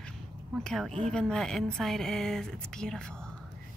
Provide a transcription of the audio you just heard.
Look how even that inside is. It's beautiful.